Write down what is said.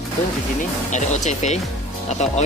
Tuh di sini ada OCV atau